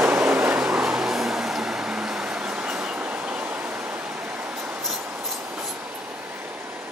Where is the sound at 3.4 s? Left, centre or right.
Centre.